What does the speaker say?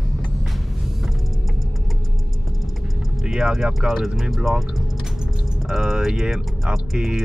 तो ये आ गया आपका गजनी ब्लॉक। ये आपकी।